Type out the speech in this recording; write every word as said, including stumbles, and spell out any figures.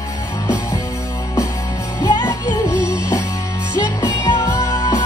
Yeah, you shook me all.